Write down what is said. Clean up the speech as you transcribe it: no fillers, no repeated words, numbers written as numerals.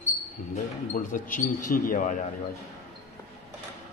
Bullet से ची ची की आवाज़ आ रही है भाई।